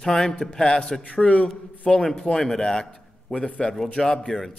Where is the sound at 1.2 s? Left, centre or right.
Left.